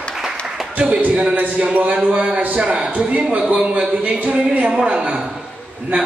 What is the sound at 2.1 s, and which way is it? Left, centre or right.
A woman's voice, right.